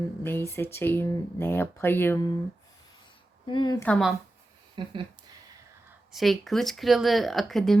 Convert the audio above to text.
Neyi seçeyim, ne yapayım? Tamam. Şey, Kılıç Kralı Akademi.